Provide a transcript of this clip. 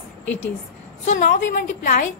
it is. So now we multiply.